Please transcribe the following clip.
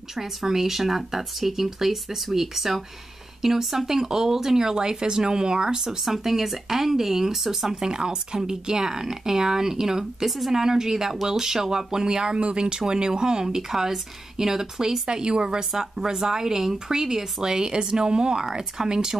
transformation that's taking place this week. So, you know, something old in your life is no more. So something is ending so something else can begin. And, you know, this is an energy that will show up when we are moving to a new home because, you know, the place that you were residing previously is no more. It's coming to